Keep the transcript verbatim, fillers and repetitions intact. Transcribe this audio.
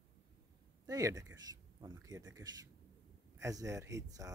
De érdekes, vannak érdekes. ezerhétszáz.